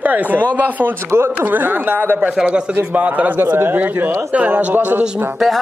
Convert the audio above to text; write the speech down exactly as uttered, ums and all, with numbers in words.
Parça. Com o maior bafão de esgoto mesmo. Dá nada, parça. Ela gosta dos matos, elas gostam do verde, né? Não, elas gostam dos pé.